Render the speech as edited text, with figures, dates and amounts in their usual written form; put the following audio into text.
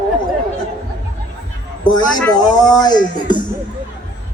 บอยบอย